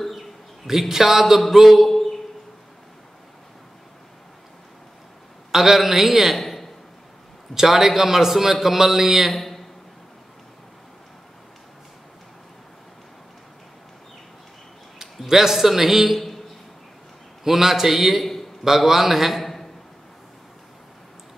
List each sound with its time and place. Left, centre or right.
0.7 s a man's voice: centre
1.9 s a sound: centre
5.5 s a man's voice: centre
6.3 s a sound: centre
7.6 s a man's voice: centre
9.3 s a man's voice: centre
15.0 s a man's voice: centre
17.4 s a man's voice: centre